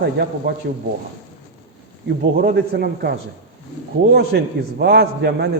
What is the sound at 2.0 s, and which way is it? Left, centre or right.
A man's voice, right.